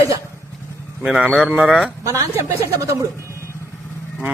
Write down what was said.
మీ నాన్నగారు ఉన్నారా? మా నాన్న చంపేశాడు మా తమ్ముడు.